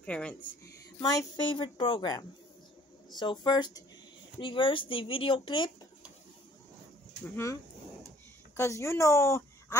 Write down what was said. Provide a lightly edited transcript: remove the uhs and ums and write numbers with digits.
Parents, my favorite program. So first, reverse the video clip. Because you know,